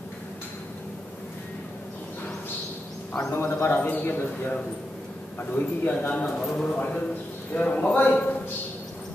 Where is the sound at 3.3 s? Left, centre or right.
Left.